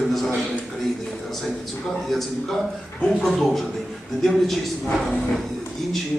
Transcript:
Незалежної країни Арсенія Яценюка був продовжений, не дивлячись на інші.